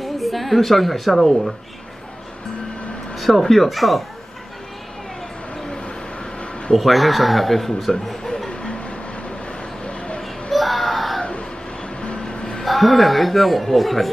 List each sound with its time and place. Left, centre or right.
0.0 s a woman's voice: centre
3.3 s a man's voice: centre
6.7 s a man's voice: centre
9.8 s a sound: left
10.2 s a sound: centre
12.0 s music: left
12.6 s a man's voice: centre